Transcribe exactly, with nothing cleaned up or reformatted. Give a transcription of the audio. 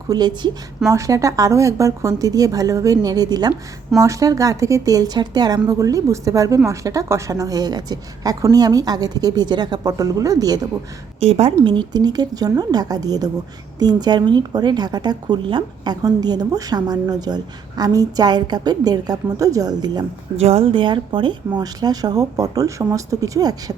খুলেছি, মশলাটা আরও একবার খুন্তি দিয়ে ভালোভাবে নেড়ে দিলাম। মশলার গা থেকে তেল ছাড়তে আরম্ভ করলেই বুঝতে পারবে মশলাটা কষানো হয়ে গেছে। এখনই আমি আগে থেকে ভেজে রাখা পটলগুলো দিয়ে দেবো। এবার মিনিট তিনেকের জন্য ঢাকা দিয়ে দেবো। তিন চার মিনিট পরে ঢাকাটা খুললাম। এখন দিয়ে দেবো সামান্য জল। আমি চায়ের কাপের দেড় কাপ মতো জল দিলাম। জল দেওয়ার পরে মশলা সহ পটল সমস্ত কিছু একসাথে।